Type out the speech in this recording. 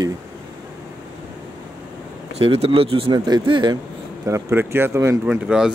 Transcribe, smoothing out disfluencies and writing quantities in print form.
చరిత్రలో చూసినట్టయితే తన ప్రఖ్యాతమైనటువంటి రాజు.